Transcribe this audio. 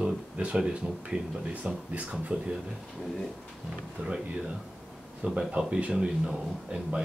So that's why there's no pain, but there's some discomfort here. There. Is it? The right ear. So by palpation we know, and by